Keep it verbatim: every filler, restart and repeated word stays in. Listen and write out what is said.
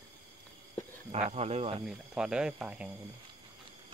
ปลาทอดเลยวะ นี่แหละทอดเลยปลาแห้งเลย